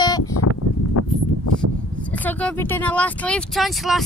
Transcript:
So go be doing a last wave challenge, last.